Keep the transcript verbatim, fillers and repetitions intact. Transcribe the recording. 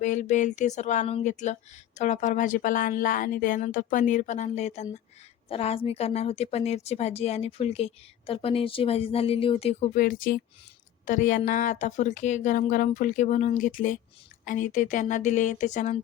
Bell bell ते सर्व आणून घेतलं. थोडाफार भाजीपाला आणला आणि त्यानंतर पनीर पण आणलं येताना. तर आज मी करणार होती पनीरची भाजी आणि फुलके. तर पनीरची भाजी झालेली होती खूप वेळची. तर यांना आता फुलके गरम गरम फुलके बनवून घेतले आणि ते त्यांना दिले. त्याच्यानंतर.